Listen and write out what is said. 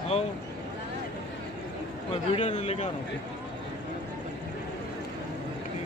आओ, मैं वीडियो लेके आ रहा हूँ।